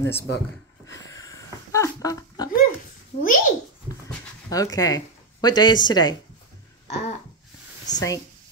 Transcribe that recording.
This book. We. Okay. What day is today? St.